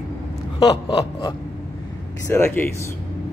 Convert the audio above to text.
O que será que é isso?